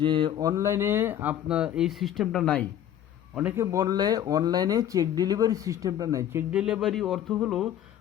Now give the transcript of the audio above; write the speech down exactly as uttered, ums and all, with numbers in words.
যে অনলাইনে আপনার এই সিস্টেমটা নাই। অনেকে বললে অনলাইনে চেক ডেলিভারি সিস্টেমটা নাই। চেক ডেলিভারি অর্থ হলো